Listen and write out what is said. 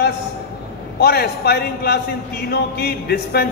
और aspiring class, इन तीनों की डिस्पेंस।